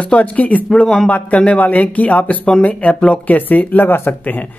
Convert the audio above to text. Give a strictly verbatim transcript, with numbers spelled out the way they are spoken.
दोस्तों आज की इस वीडियो में हम बात करने वाले हैं कि आप इस फोन में ऐप लॉक कैसे लगा सकते हैं।